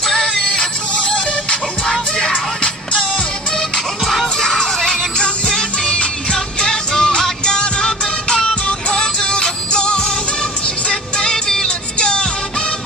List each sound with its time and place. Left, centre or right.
0.3 s music: left
1.9 s music: centre
2.6 s music: left
4.0 s music: centre
4.4 s music: left
5.1 s music: left; by 11.6 s centre
11.6 s music: left